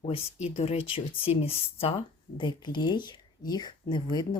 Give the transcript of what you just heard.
Ось, і, до речі, оці місця, де клей, їх не видно.